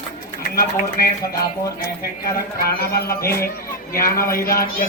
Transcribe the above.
అన్నపూర్ణే సదాపూర్ణే శంకర ప్రాణవల్లభే జ్ఞాన వైరాగ్య.